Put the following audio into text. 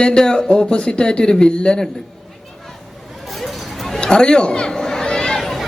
എന്റെ ഓപ്പോസിറ്റ് ആയിട്ട് ഒരു വില്ലനുണ്ട്, അറിയോ?